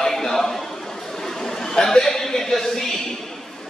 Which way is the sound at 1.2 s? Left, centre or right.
Centre.